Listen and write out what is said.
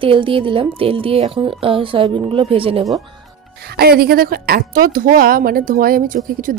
তেল দিয়ে দিলাম, তেল দিয়ে এখন সয়াবিনগুলো ভেজে নেব। আর এদিকে দেখো এত ধোয়া, মানে ধোয়ায় আমি চোখে কিছু।